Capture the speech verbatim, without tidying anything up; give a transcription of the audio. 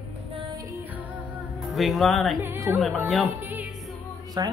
Viền loa này, khung này bằng nhôm, sáng.